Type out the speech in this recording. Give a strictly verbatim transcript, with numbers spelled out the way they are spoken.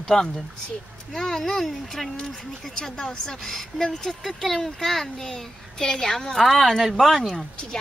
Mutande? Sì. No, non dentro le mie mutande che c'ho addosso, dove c'è tutte le mutande. Te le diamo? Ah, nel bagno. Ci diamo.